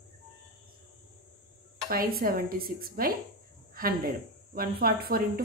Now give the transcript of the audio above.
576 by 100. 144 into